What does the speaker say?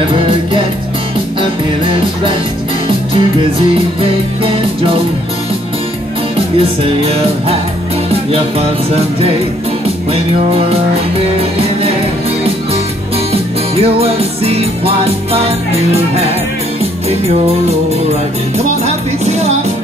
Never get a minute's rest, too busy making dough. You say you'll have your fun someday when you're a millionaire. You will see what fun you'll have in your old right. Come on, happy, sing along.